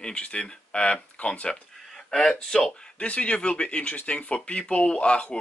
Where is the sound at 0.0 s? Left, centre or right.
Centre.